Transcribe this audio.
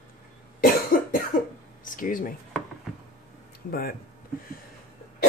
Excuse me. But